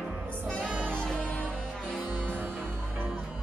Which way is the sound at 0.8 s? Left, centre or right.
Centre.